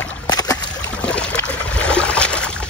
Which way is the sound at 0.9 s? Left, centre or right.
Centre.